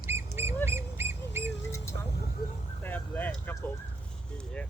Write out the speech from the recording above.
แต้มแรกครับผมนี่ฮะ